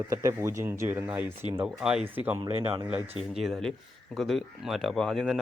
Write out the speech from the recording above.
2805 വരുന്ന IC ഉണ്ടാവും. ആ IC complaint ആണെങ്കിൽ അത് ചേഞ്ച് ചെയ്താൽ നമുക്കത് മാറ്റാം. അപ്പോൾ ആദ്യം തന്നെ.